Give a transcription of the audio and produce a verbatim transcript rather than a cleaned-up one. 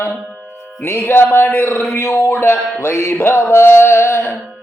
நிகம நிர்வியூட Vaibhava.